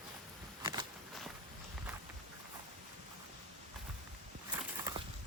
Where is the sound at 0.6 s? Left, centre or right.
Centre.